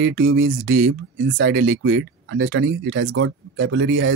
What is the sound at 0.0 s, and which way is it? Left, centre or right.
Speech, right.